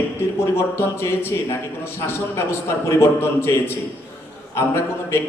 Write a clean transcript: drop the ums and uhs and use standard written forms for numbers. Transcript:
ব্যক্তির পরিবর্তন চেয়েছি নাকি কোনো শাসন ব্যবস্থার পরিবর্তন চেয়েছি? আমরা কোনো ব্যক্তি।